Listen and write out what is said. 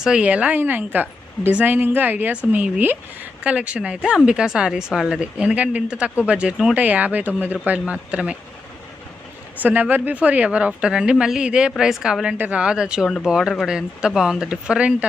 So ఎలా అయినా ఇంకా డిజైనింగ్ ఐడియాస్ మీవి, కలెక్షన్ అయితే అంబికా సారీస్ వాళ్ళది. ఎందుకంటే ఇంత తక్కువ బడ్జెట్, 159 రూపాయలు మాత్రమే. So never before ever after అండి. మళ్ళీ ఇదే ప్రైస్ కావాలంటే రాదు. చూడండి, బార్డర్ కూడా ఎంత బాగుంది, డిఫరెంట్.